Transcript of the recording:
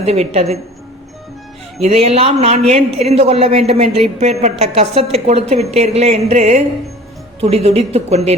விட்டது. இதையெல்லாம் நான் ஏன் தெரிந்து கொள்ள வேண்டும் என்று இப்பேற்பட்ட கஷ்டத்தை கொடுத்து விட்டீர்களே என்று துடிதுடித்து கொண்டிருந்தார்.